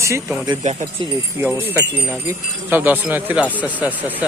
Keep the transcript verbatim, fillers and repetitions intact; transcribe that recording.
তোমাদের দেখাচ্ছি যে কি অবস্থা কি না কি। সব দর্শনার্থীরা আস্তে আস্তে আস্তে আস্তে।